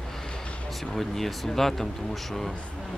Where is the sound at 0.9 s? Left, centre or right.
Centre.